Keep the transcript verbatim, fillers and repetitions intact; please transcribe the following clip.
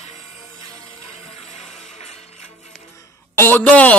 Oh no!